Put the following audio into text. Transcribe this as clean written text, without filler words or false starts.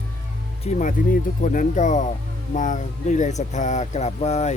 ที่มาที่นี่ทุกคนนั้นก็มาด้วยแรงศรัทธากราบไหว้